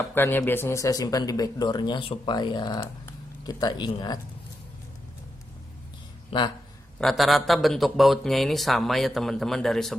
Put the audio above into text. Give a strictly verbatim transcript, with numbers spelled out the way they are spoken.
Ya, biasanya saya simpan di backdoornya supaya kita ingat. Nah, rata-rata bentuk bautnya ini sama ya teman-teman dari.